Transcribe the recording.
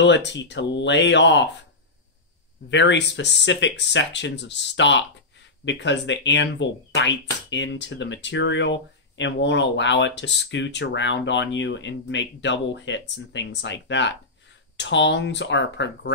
Ability to lay off very specific sections of stock because the anvil bites into the material and won't allow it to scooch around on you and make double hits and things like that. Tongs are a